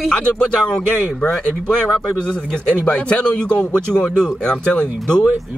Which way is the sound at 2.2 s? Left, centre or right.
Centre.